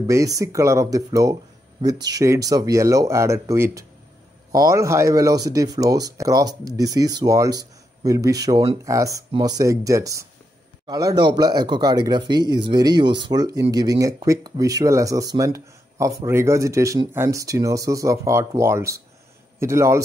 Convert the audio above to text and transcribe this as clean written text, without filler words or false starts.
Basic color of the flow with shades of yellow added to it. All high velocity flows across diseased walls will be shown as mosaic jets. Color Doppler echocardiography is very useful in giving a quick visual assessment of regurgitation and stenosis of heart valves. It will also